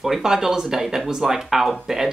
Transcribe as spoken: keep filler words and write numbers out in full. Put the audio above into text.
forty-five dollars a day, that was like our bed.